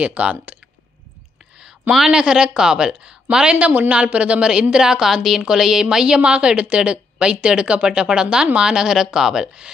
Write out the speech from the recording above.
காந்த். மாநகர காவல். மறைந்த முன்னாள் பிரதமர் இந்திரா காந்தியின் கொலையை மையமாக வைத்து எடுக்கப்பட்ட படம்தான் மாநகர காவல்.